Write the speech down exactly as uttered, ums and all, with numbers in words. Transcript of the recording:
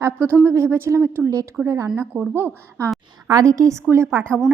আর প্রথমে ভেবেছিলাম একটু লেট করে রান্না করব, আদিকে স্কুলে পাঠাবো না।